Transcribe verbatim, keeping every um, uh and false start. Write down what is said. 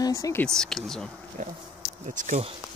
I think it's Killzone. Yeah, let's go.